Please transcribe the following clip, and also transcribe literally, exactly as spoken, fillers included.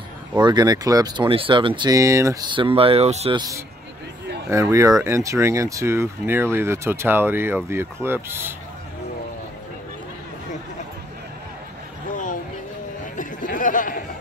Oregon Eclipse twenty seventeen, Symbiosis, and we are entering into nearly the totality of the eclipse. Oh, man.